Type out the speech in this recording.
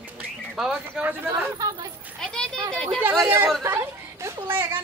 বাবাকে খাওয়া দিবে না?